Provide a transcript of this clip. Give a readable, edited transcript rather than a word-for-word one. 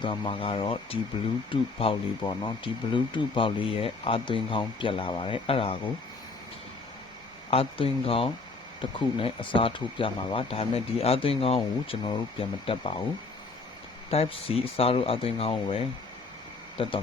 သွားမှာကတော့ဒီ Bluetooth box လေးပေါ့နော်။ဒီ Bluetooth box လေးရဲ့အားသွင်းခေါင်းပြတ်လာပါတယ်အဲ့ဒါကိုအားသွင်းခေါင်းတစ်ခုနဲ့အစားထိုးပြမှာပါ။ဒါပေမဲ့ဒီအားသွင်းခေါင်းကိုကျွန်တော်တို့ပြန်မတပ်ပါဘူး။ Type C အစားထိုးအားသွင်းခေါင်းကိုပဲတပ်တော့။